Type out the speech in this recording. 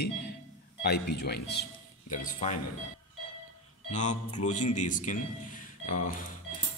IP joints. That is final. Now closing the skin.